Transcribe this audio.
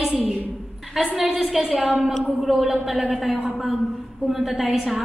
ICU. As nurses kasi, mag-grow lang talaga tayo kapag pumunta tayo sa